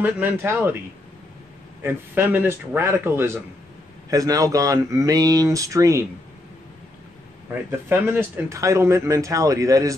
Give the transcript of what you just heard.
Mentality and feminist radicalism has now gone mainstream. Right? The feminist entitlement mentality, that is